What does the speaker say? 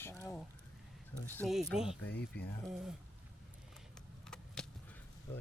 ว้าว Da ist มีอีกนี่ Baby, ja.